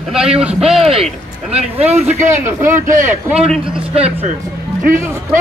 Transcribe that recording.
And that he was buried, and that he rose again the third day according to the Scriptures. Jesus Christ.